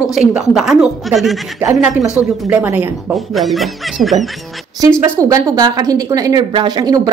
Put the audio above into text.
Ko sa inyo kung gaano ako kagaling, gaano natin masolve yung problema na yan. Baw, grabe ba? Baskugan. Since baskugan ko ga, kag hindi ko na airbrush, ang inobra.